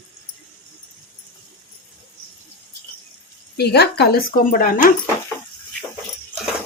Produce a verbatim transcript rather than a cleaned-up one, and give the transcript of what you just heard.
ಈಗ ಕಲಸ್ಕೊಂಬಿಡೋಣ.